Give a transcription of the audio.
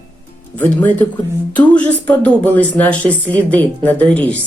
Ведмедику дуже сподобались наші сліди на доріжці.